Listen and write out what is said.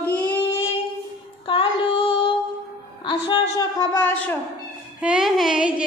কালু, আসো আসো, খাবা আসো। হ্যাঁ হ্যাঁ, এই যে।